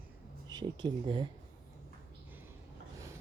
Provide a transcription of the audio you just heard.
Şu şekilde.